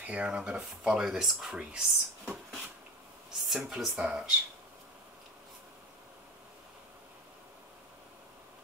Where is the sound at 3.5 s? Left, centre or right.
Centre.